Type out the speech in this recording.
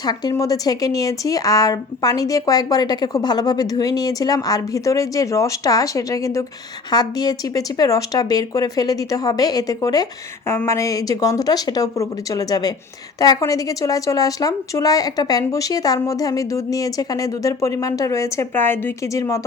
ছাঁকনির মধ্যে ছেঁকে নিয়েছি আর পানি দিয়ে কয়েকবার এটাকে খুব ভালোভাবে ধুয়ে নিয়েছিলাম। আর ভিতরের যে রসটা সেটা কিন্তু হাত দিয়ে চিপে চিপে রসটা বের করে ফেলে দিতে হবে, এতে করে মানে যে গন্ধটা সেটাও পুরোপুরি চলে যাবে। তো এখন এদিকে চুলায় চলে আসলাম। চুলায় একটা প্যান বসিয়ে তার মধ্যে আমি দুধ নিয়েছি। এখানে দুধের পরিমাণটা রয়েছে প্রায় 2 কেজির মতো।